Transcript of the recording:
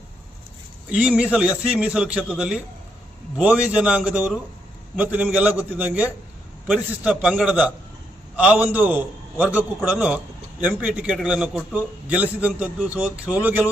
ಈ ಮೀಸಲು SC ಮೀಸಲು ಕ್ಷೇತ್ರದಲ್ಲಿ ಬೋವಿ ಜನಾಂಗದವರು ಮತ್ತು ನಿಮಗೆಲ್ಲ ಗೊತ್ತಿದ್ದಂಗೆ ಪರಿಶಿಷ್ಟ ಪಂಗಡದ ಆ ಒಂದು ವರ್ಗಕ್ಕೂ ಕೂಡ MP ಟಿಕೆಟ್ಗಳನ್ನು ಕೊಟ್ಟು ಗೆಲ್ಲಿಸಿದಂಥದ್ದು. ಸೋಲು ಗೆಲುವು.